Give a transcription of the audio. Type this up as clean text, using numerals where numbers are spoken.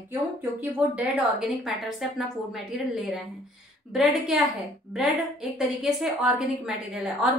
क्यों? क्योंकि वो dead organic matter से अपना फूड मटेरियल ले रहे हैं। ब्रेड क्या है? ब्रेड एक तरीके से ऑर्गेनिक मटेरियल है और